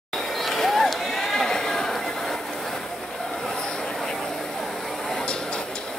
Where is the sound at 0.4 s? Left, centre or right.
Centre.